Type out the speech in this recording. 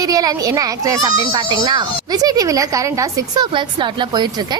Serial and என்ன actress அப்படின்னு பாத்தீங்கன்னா, விஜய் டிவில கரண்டா 6 o'clock ஸ்லாட்ல போயிட்டு இருக்க.